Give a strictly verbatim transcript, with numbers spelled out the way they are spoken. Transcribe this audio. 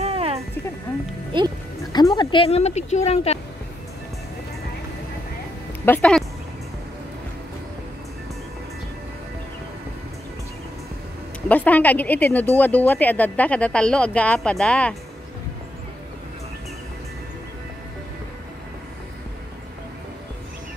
Sikan ah. Eh, amo kad kaya nga mapicturan ka. Basta Basta hang kagit iti no duwa-duwa ti adadda kada talo aga apa da.